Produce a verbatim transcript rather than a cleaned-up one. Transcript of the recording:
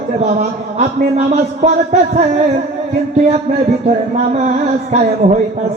বাবা, আপনি নামাজ পড়তেছেন কিন্তু আপনার ভিতরে নামাজ কায়েম হইতাছে।